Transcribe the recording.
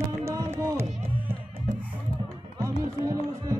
शानदार गोल आमिर सुहेल।